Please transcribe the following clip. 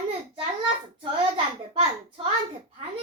반을 잘라서 저 여자한테 반, 저한테 반을.